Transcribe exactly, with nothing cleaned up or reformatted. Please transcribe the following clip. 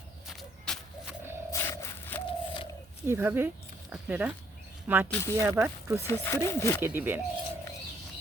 এভাবে আপনারা মাটি দিয়ে আবার প্রসেস করে ঢেকে দিবেন।